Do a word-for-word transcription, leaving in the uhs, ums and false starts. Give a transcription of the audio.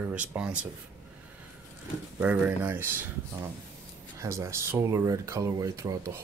Responsive. Very, very nice. Um, has that solar red colorway throughout the whole.